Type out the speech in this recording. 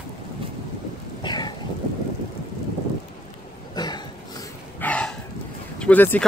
Ich muss jetzt die